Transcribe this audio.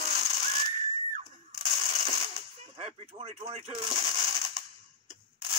Happy 2022.